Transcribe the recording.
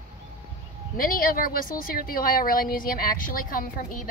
Many of our whistles here at the Ohio Railway Museum actually come from eBay.